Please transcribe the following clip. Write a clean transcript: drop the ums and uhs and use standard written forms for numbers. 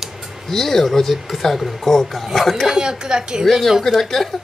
言えよ、ロジックサークルの効果。上に置くだけ。上に置くだけ。